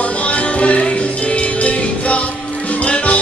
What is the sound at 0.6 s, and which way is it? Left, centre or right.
Music, left.